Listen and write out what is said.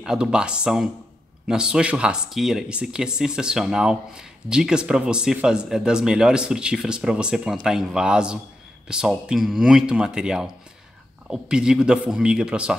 Adubação na sua churrasqueira, isso aqui é sensacional. Dicas para você fazer das melhores frutíferas para você plantar em vaso. Pessoal, tem muito material. O perigo da formiga para sua